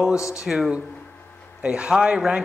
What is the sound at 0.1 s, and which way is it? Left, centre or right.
Speech, left.